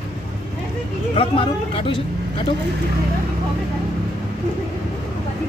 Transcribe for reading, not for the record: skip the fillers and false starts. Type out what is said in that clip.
फड़क मारो, काटो इसे, काटो।